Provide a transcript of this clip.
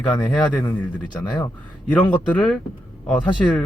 시간에 해야 되는 일들 있잖아요. 이런 것들을 사실.